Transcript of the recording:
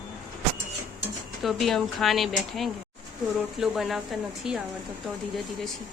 तो अभी हम खाने बैठेंगे. તો રોટલો બનાવતા નથી આવડતો, તો ધીરે ધીરે.